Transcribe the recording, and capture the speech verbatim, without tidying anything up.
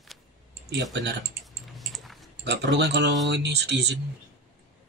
Iya benar. Gak perlu kan kalau ini citizen.